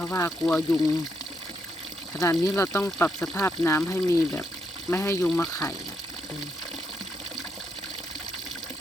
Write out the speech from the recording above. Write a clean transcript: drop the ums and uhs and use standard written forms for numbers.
ราะว่ากลัวยุง ขนาดนี้เราต้องปรับสภาพน้ำให้มีแบบไม่ให้ยุงมาไข่อะ